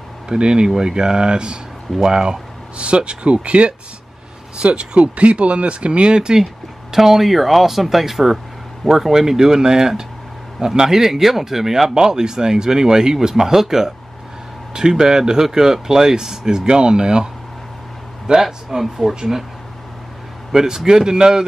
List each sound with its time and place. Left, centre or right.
0.3 s speech: right
20.5 s speech: centre